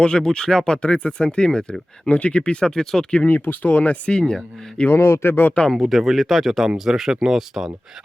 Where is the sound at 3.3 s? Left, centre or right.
Left; by 4.9 s centre.